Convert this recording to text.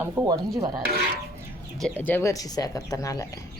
நமக்கு உடஞ்சி வராது ஜவ்வரிசி சேர்க்கறதுனால.